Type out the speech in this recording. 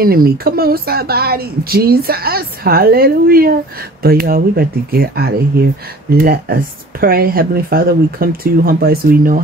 Enemy. Come on, somebody. Jesus. Hallelujah. But y'all, we about to get out of here. Let us pray. Heavenly Father, we come to you humble as we know.